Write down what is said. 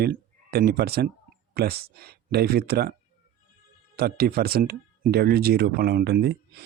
10% plus డైఫిత్రా 30% WG రూపంలో ఉంటుంది.